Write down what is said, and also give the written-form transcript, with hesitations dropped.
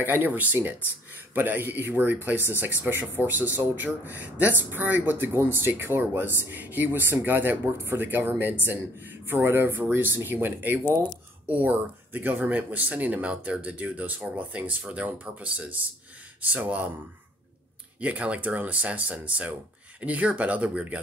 I never seen it, but where he plays this like special forces soldier. That's probably what the Golden State Killer was. He was some guy that worked for the government, and for whatever reason he went AWOL, or the government was sending him out there to do those horrible things for their own purposes. So, yeah, kind of like their own assassin. So, and you hear about other weird guys.